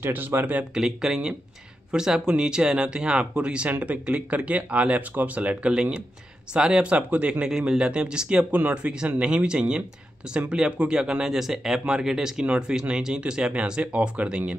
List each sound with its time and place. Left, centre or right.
0.0 s speech: right
0.7 s speech: centre